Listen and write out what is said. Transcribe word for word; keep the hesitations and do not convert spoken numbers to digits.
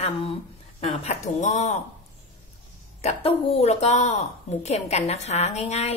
ำผัดถั่วงอก กับเต้าหู้แล้วก็หมูเค็มกันนะคะง่ายๆ